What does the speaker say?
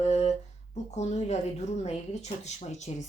Bu konuyla ve durumla ilgili çatışma içerisinde.